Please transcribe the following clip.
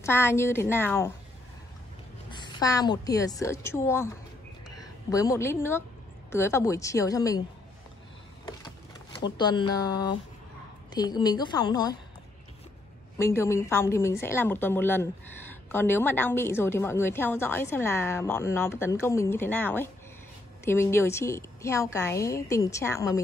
Pha như thế nào? Pha một thìa sữa chua với 1 lít nước, tưới vào buổi chiều cho mình. Một tuần thì mình cứ phòng thôi. Bình thường mình phòng thì mình sẽ làm một tuần một lần. Còn nếu mà đang bị rồi thì mọi người theo dõi xem là bọn nó tấn công mình như thế nào ấy, thì mình điều trị theo cái tình trạng mà mình.